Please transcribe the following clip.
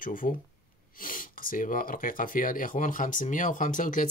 تشوفوا قصيبه رقيقه فيها الاخوان 535.